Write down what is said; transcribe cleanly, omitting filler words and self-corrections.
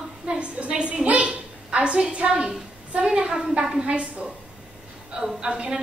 Nice. It was nice seeing you. Wait! I just want to tell you something that happened back in high school. Oh, I'm kind of.